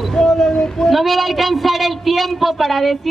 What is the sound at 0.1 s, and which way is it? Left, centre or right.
Child singing, centre.